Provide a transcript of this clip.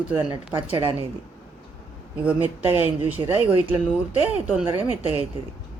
అన్నట్టు పచ్చడి అనేది. ఇగో మెత్తగా అయింది చూసిరా. ఇగో ఇట్లా నూరితే తొందరగా మెత్తగా అవుతుంది.